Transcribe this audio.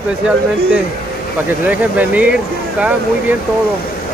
Especialmente para que se dejen venir, está muy bien todo.